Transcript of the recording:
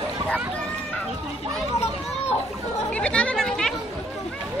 Bibitawan na kita.